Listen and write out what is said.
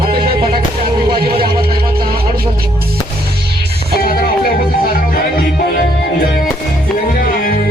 अतिशय फटाक्याच्या आतिषबाजीमध्ये आबासाहेबांचा हा 68 साजरा आपल्या उपस्थित साजरा होत आहे. त्यांच्या.